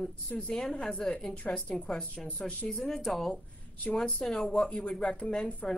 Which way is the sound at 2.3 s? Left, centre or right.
Left.